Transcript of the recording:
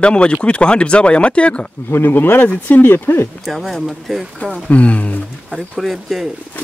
Damu bagikubitwa ahandi byabaye amateka. Inkoni ngo mwarazitsindiye pe. Byabaye amateka, ariko urebye.